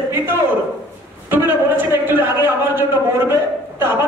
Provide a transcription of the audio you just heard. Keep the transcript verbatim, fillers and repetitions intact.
পিতর, তুমি না বলেছিলে একটু আগে আমার জন্য মরবে, তা আমার।